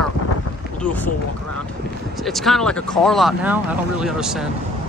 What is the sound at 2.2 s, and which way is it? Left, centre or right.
Speech, centre.